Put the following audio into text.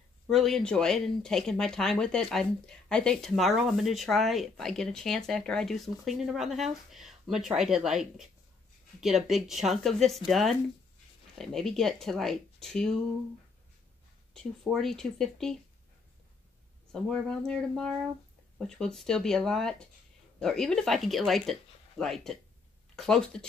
Really enjoying and taking my time with it. I think tomorrow I'm going to try, if I get a chance after I do some cleaning around the house, I'm going to try to like get a big chunk of this done. Like maybe get to like 240, 250, somewhere around there tomorrow, which will still be a lot. Or even if I could get like to close to